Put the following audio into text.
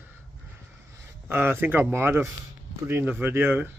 I think I might have put in the video.